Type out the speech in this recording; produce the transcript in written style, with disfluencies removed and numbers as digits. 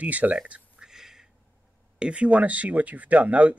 Deselect. If you want to see what you've done, now